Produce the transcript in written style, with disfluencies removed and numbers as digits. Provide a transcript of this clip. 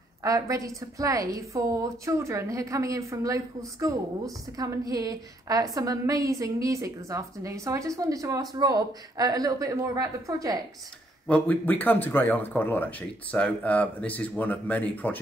Ready to play for children who are coming in from local schools to come and hear some amazing music this afternoon. So I just wanted to ask Rob a little bit more about the project. Well, we come to Great Yarmouth quite a lot actually, so and this is one of many projects.